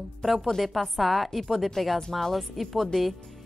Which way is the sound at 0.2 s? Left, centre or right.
Centre.